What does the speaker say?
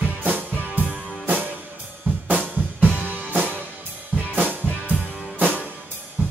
(no speech)